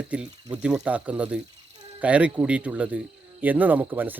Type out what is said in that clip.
ബുദ്ധിമുട്ടാക്കുന്നത്, കയറിക്കൂടിയിട്ടുള്ളത് എന്ന് നമുക്ക് മനസ്സിലാക്കാം.